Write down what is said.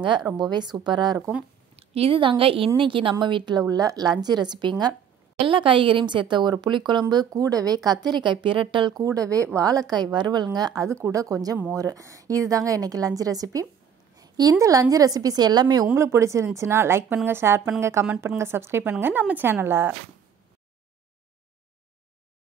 ரொம்பவே சூப்பராக இருக்கும். இதுதாங்க இன்றைக்கி நம்ம வீட்டில் உள்ள லஞ்சு ரெசிபிங்க. எல்லா காய்கறியும் சேர்த்த ஒரு புளிக்குழம்பு, கூடவே கத்திரிக்காய் பிரட்டல், கூடவே வாழைக்காய் வறுவலுங்க, அது கூட கொஞ்சம் மோர். இதுதாங்க இன்றைக்கி லஞ்சு ரெசிபி. இந்த லஞ்சு ரெசிபிஸ் எல்லாமே உங்களுக்கு பிடிச்சிருந்துச்சுன்னா லைக் பண்ணுங்கள், ஷேர் பண்ணுங்கள், கமெண்ட் பண்ணுங்கள், சப்ஸ்கிரைப் பண்ணுங்கள் நம்ம சேனலை.